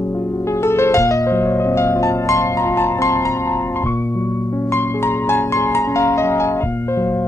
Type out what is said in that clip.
(no speech)